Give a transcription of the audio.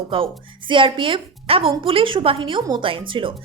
নৌকাও। CRPF এবং police বাহিনীও মোতায়েন ছিল।